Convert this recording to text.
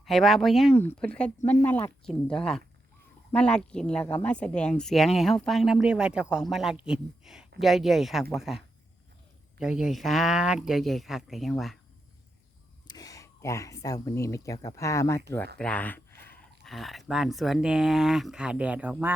ให้ว่าบ่ยังเพิ่นก็มันมาลักกินตัวค่ะ มาลักกินแล้วก็มาแสดงเสียงให้เฮาฟังนำเด้ว่าเจ้าของมาลักกิน เย้ยๆคักบ่ค่ะ เย้ยๆคักเย้ยๆคักก็ยังว่า จ้ะเช้ามื้อนี้แม่เจ้าก็พามาตรวจตรา บ้านสวนแหน่ค่ะแดดออกมา